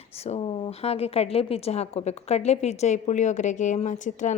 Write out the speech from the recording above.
So ಹಾಗೆ ಕಡಲೆ ಬೀಜ ಹಾಕ್ಕೋಬೇಕು. ಕಡಲೆ ಬೀಜ ಈ ಪುಳಿಯೋಗರೆಗೆ, ಚಿತ್ರಾನ್ನ.